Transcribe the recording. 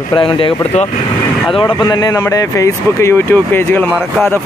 അഭിപ്രായങ്ങൾ രേഖപ്പെടുത്തുക. അതോടൊപ്പം തന്നെ നമ്മുടെ ഫേസ്ബുക്ക്, യൂട്യൂബ് പേജുകൾ മറക്കാതെ.